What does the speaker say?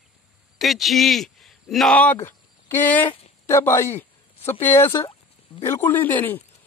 ते G, नाग, K ते Y, space बिल्कुल नहीं देनी।